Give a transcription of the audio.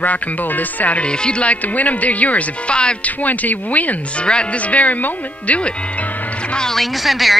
Rock and Bowl this Saturday. If you'd like to win them, they're yours at 520 wins right this very moment. Do it. Bowling Center.